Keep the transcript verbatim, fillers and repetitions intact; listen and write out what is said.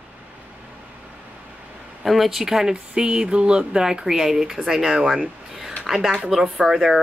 And let you kind of see the look that I created, because I know I'm, I'm back a little further.